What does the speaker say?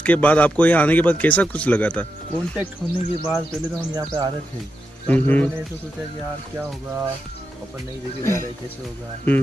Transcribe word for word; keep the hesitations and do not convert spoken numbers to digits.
के बाद आपको यहाँ आने के बाद कैसा कुछ लगा था? कांटेक्ट होने के बाद पहले तो हम यहाँ पे आ रहे थे, तो हम लोगों ने ऐसा सोचा कि यार क्या होगा, अपन नई जगह जा रहे हैं, कैसे होगा।